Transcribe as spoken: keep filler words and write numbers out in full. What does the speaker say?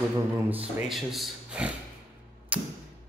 Living room is spacious.